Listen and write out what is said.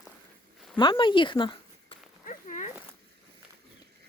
Мама їхна.